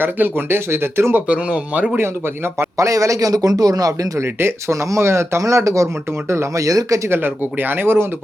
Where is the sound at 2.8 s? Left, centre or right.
Right.